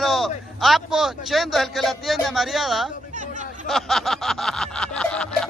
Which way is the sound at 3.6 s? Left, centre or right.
Centre.